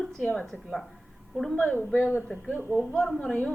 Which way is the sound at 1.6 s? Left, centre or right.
Left.